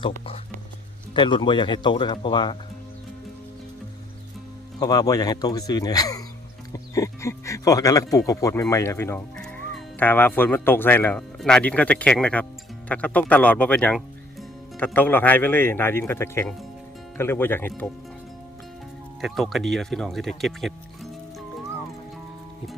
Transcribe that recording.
ตก แต่รุ่นบ่อยากให้ตกนะครับ เพราะว่าบ่อยากให้ตกซื่อๆเนี่ย เพราะว่ากำลังปลูกข้าวโพดใหม่ๆนะพี่น้อง ถ้าว่าฝนมันตกใส่แล้วหน้าดินก็จะแข็งนะครับ ถ้าเขาตกตลอดบ่เป็นหยัง ถ้าตกเราหายไปเลยหน้าดินก็จะแข็ง ก็เลยบ่อยากให้ตก แต่ตกก็ดีแล้วพี่น้องสิได้เก็บเห็ด นี่ป